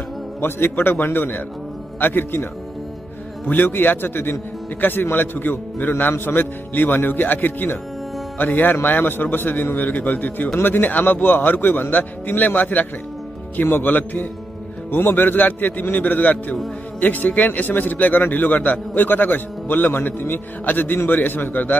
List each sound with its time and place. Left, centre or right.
0.4 s a man's voice: left
3.4 s a man's voice: left